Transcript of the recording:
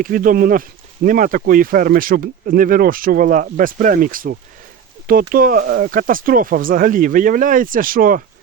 Як відомо, нема такої ферми, щоб не вирощувала без преміксу. То катастрофа взагалі. Виявляється, що.